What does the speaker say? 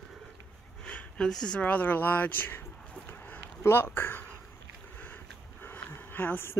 Now this is rather a large block house.